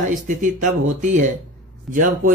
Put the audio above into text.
स्थिति तब होती है जब कोई।